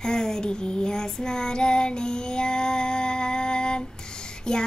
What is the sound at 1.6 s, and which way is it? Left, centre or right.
Female singing, left.